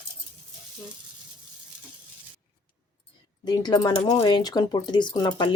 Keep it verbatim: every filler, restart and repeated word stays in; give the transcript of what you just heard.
దీంట్లో మనము వేయించుకొని పొట్టు తీసుకున్న పల్లి.